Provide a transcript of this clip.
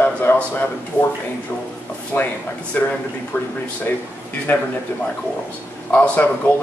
I also have a dwarf angel, a flame. I consider him to be pretty reef safe. He's never nipped at my corals. I also have a golden